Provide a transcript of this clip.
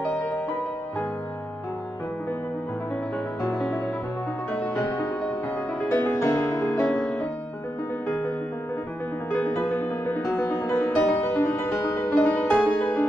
(no speech)